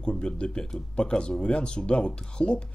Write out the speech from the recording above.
Конь бьет d5. Вот показываю вариант сюда, вот хлоп.